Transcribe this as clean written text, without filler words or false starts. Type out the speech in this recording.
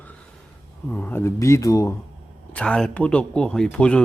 아주 미도 잘 뻗었고 이 보존.